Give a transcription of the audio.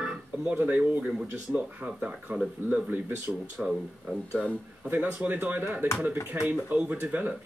A modern day organ would just not have that kind of lovely visceral tone, and I think that's why they died out. They kind of became overdeveloped.